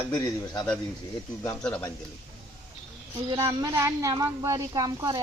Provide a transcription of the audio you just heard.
বেরিয়ে দিবে সাদা জিনিসে, একটু গামছাটা বাঁধতে। এই যে আম্মের আন আমাক বাড়ি কাম করে।